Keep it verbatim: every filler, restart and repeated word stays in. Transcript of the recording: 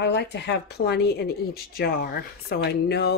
I like to have plenty in each jar so I know.